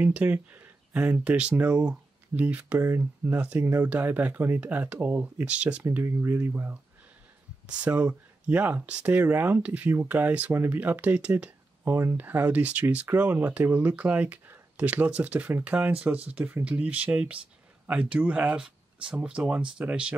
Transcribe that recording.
Winter, and there's no leaf burn, nothing, no dieback on it at all. It's just been doing really well. So yeah, stay around if you guys want to be updated on how these trees grow and what they will look like. There's lots of different kinds, lots of different leaf shapes. I do have some of the ones that I showed.